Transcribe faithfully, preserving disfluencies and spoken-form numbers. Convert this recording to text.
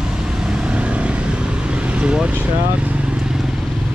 To watch out.